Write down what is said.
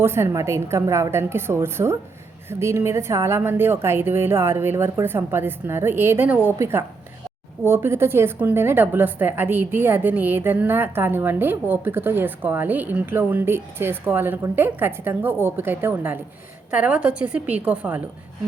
Source అనమాట, income రావడానికి source. దీని మీద చాలామంది ఒక 5,000 6,000 వరకు కూడా సంపాదిస్తున్నారు. ఏదైనా ఓపికతో చేసుకుంటేనే డబ్బులు వస్తాయి. అది ఇది అది ఏదన్నా కానివ్వండి, ఓపికతో చేసుకోవాలి. ఇంట్లో ఉండి చేసుకోవాలనుకుంటే ఖచ్చితంగా ఓపిక అయితే ఉండాలి. తర్వాత వచ్చేసి పీకో ఫాలు.